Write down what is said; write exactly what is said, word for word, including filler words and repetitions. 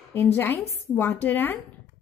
Enzymes, water and